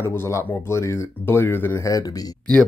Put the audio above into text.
It was a lot more bloodier than it had to be. Yeah,